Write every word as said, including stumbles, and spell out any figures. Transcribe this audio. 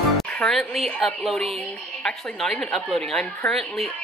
Currently uploading, actually not even uploading, I'm currently